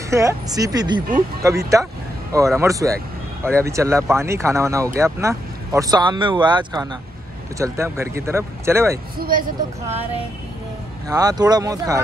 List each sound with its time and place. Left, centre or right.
0.1 s speech: centre
9.2 s speech: right
11.1 s speech: centre